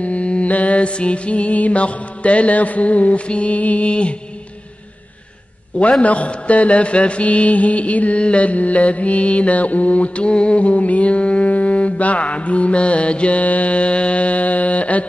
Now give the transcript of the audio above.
الناس فيما اختلفوا فيه وما اختلف فيه إلا الذين أوتوه من بعد ما جاءتهم.